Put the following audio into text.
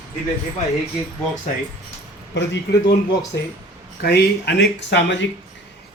दिले. हे पहा, हे एक बॉक्स आहे, परत इकडे दोन बॉक्स आहे. काही अनेक सामाजिक.